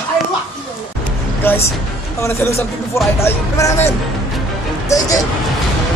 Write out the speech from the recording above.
I love you. Guys, I wanna tell you something before I die. Cameraman, take it.